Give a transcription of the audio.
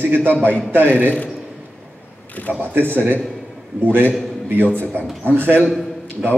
Eta baita ere, eta batez ere, gure bihotzetan. Angel, gaur.